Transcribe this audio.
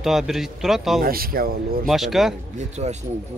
Дагы бир ит турат, ал Машка, ол. Машка. Лицосун.